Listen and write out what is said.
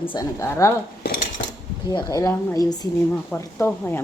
Bansa nag-aral. Kaya kailangan ayusin yung mga kwarto. Kaya.